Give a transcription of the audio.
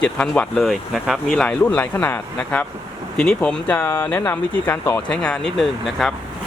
7,000 วัตต์เลยนะครับ มีหลายรุ่นหลายขนาดนะครับ ทีนี้ผมจะแนะนำวิธีการต่อใช้งานนิดนึงนะครับ